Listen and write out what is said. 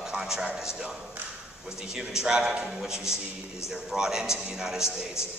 Contract is done. With the human trafficking, what you see is they're brought into the United States.